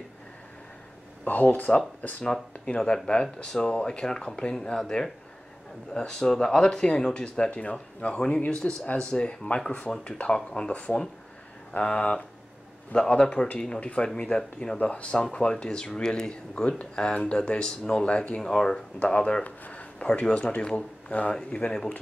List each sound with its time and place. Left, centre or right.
1.2 s speech: left
2.6 s speech: centre
14.0 s speech: centre
19.4 s a sound: left
20.3 s speech: left